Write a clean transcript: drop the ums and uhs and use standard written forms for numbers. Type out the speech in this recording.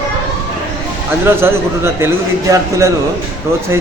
అందులో చదువుకుంటున్న తెలుగు విద్యార్థులను.